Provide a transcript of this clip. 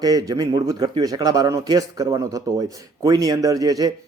કે જમીન મૂળભૂત ઘટતી હોય, સેંકડા બારાનો કેસ કરવાનો થતો હોય, કોઈની અંદર જે છે.